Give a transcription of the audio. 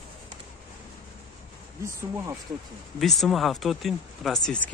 20 суму 70 тин. 20 суму 70 тин российский.